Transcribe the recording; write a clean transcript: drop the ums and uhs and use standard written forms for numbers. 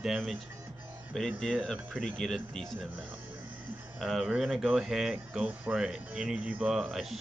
Damage, but it did a pretty good, a decent amount. We're gonna go ahead, go for an energy ball. I